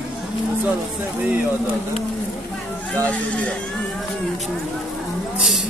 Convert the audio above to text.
استاد حسین به یاد داده.